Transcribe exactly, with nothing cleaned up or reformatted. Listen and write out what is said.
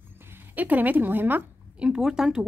الكلمات المهمة: important.